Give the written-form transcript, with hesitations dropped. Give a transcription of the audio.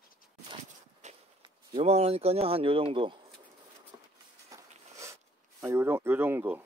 요만하니까요, 한 요 정도. 한 요 정도.